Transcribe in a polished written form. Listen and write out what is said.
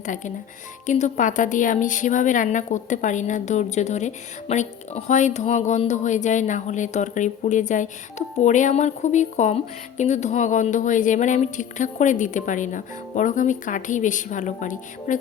থাকে না। কিন্তু পাতা দিয়ে আমি সেভাবে রান্না করতে পারি না ধৈর্য ধরে, মানে হয় ধোঁয়া গন্ধ হয়ে যায়, না হলে তরকারি পুড়ে যায়। তো পড়ে আমার খুবই কম, কিন্তু ধোঁয়া গন্ধ হয়ে যায়, মানে আমি ঠিকঠাক করে দিতে পারি না। বরং আমি কাঠেই বেশি ভালো পারি, মানে।